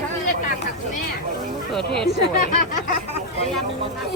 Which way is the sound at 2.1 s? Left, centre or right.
Left.